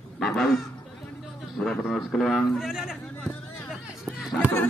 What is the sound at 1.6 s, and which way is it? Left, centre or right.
A man's voice, centre.